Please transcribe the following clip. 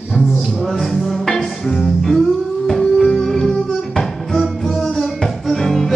Suas mãos.